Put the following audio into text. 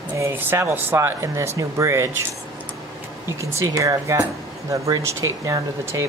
A saddle slot in this new bridge. You can see here I've got the bridge taped down to the table.